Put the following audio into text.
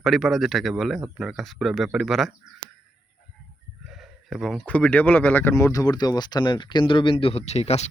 ব্যাপারীপাড়া যেটাকে বলে আপনার কাঁচকুড়া ব্যাপারীপাড়া, এবং খুবই ডেভেলপ এলাকার মধ্যবর্তী অবস্থানের কেন্দ্রবিন্দু হচ্ছে এই।